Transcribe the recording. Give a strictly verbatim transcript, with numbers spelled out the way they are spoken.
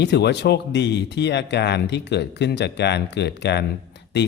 นี่ถือว่าโชคดีที่อาการที่เกิดขึ้นจากการเกิดการตี